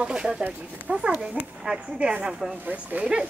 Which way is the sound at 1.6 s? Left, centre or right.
Right.